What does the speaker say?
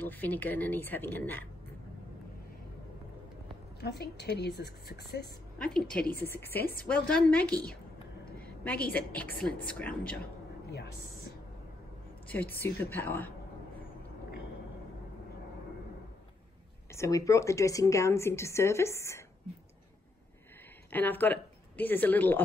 Little Finnegan, and he's having a nap. I think Teddy is a success. I think Teddy's a success. Well done, Maggie. Maggie's an excellent scrounger. Yes. It's her superpower. So we've brought the dressing gowns into service. And I've got, this is a little